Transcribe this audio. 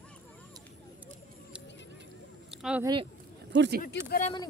अब फेरि फुर्ती।